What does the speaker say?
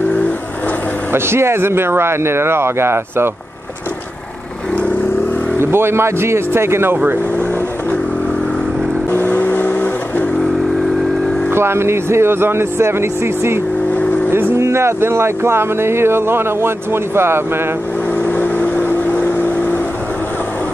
But she hasn't been riding it at all, guys, so your boy My G has taken over it. Climbing these hills on this 70cc is nothing like climbing a hill on a 125, man.